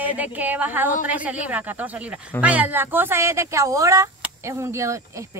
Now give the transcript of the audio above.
De que he bajado 13 libras, 14 libras. Vaya, la cosa es de que ahora es un día especial.